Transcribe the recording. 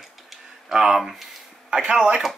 I kind of like them.